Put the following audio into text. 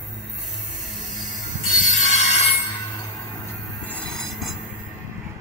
(no speech)